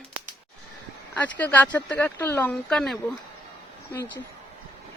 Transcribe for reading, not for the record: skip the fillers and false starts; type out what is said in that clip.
আজকে গাছের থেকে একটা লঙ্কা নেব। এই যে।